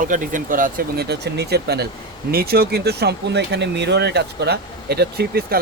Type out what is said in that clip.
হালকা ডিজাইন করা আছে এবং এটা হচ্ছে নিচের প্যানেল, নিচেও কিন্তু সম্পূর্ণ এখানে মিররের কাজ করা। এটা থ্রি পিস।